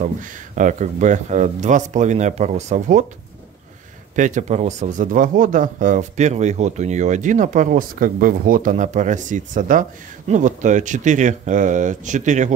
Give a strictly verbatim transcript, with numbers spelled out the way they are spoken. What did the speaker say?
Как бы два с половиной опороса в год, пять опоросов за два года. В первый год у нее один опорос, как бы в год она поросится, да. Ну вот четыре, четыре года.